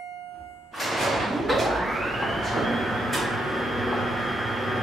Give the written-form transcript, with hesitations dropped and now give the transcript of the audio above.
(no speech)